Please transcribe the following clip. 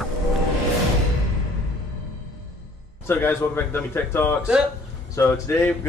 What's up, guys? Welcome back to Dummy Tech Talks. What's up? So today we're